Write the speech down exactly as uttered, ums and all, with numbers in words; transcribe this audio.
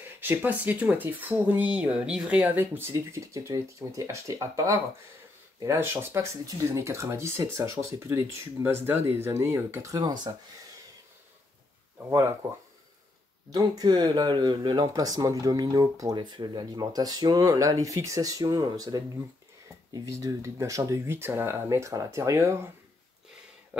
Je sais pas si les tubes ont été fournis, euh, livrés avec, ou si c'est des tubes qui, qui, qui ont été achetés à part. Mais là, je pense pas que c'est des tubes des années quatre-vingt-dix-sept, ça. Je pense que c'est plutôt des tubes Mazda des années quatre-vingts, ça. Voilà, quoi. Donc euh, là, le, le, l'emplacement du domino pour l'alimentation. Là, les fixations, ça doit être du, les vis de, des machins de huit à, la, à mettre à l'intérieur.